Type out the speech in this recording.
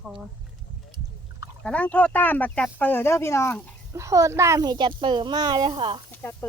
กำลังโทรตามบักจัดเปิดเด้อพี่น้อง โทษตามให้จัดเปิดมาเลยค่ะ จัดเปิ